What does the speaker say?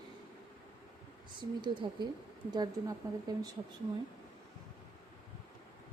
সীমিত থাকে, যার জন্য আপনাদেরকে আমি সবসময়।